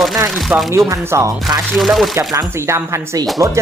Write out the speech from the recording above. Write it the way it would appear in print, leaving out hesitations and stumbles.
ดหน้าอีก 2 นิ้ว1,200ขาชิวและอุดจับหลังสีดำ1,400รถจะ